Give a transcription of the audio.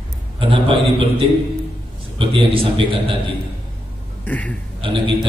Kenapa ini penting? Seperti yang disampaikan tadi. Karena kita